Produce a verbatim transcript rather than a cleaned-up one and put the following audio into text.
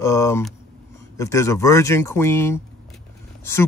Um, if there's a virgin queen, super.